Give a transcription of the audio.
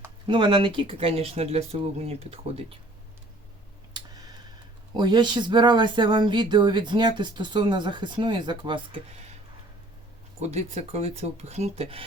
Ну, вона не тільки, звісно, для сулугуні підходить. Ой, я ще збиралася вам відео відзняти стосовно захисної закваски. Куди це, коли це впихнути?